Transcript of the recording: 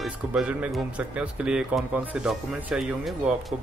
इसको बजट में घूम सकते हैं, उसके लिए कौन कौन से डॉक्यूमेंट्स चाहिए होंगे वो आपको।